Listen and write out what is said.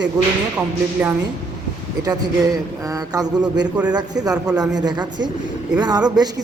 এগুলো নিয়ে কমপ্লিটলি আমি এটা থেকে কাজগুলো বের করে রাখছি, যার ফলে আমি দেখাচ্ছি। ইভেন আরও বেশ কিছু।